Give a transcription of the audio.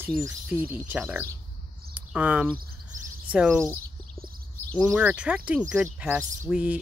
To feed each other. So when we're attracting good pests, we